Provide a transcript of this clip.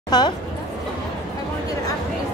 Huh? I want to get it after.